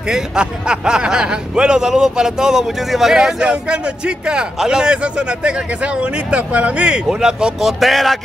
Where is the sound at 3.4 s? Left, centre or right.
Centre.